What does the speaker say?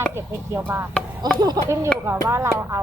เก็บไปเคี้ยวบ้าง ขึ้นอยู่กับว่าเราเอา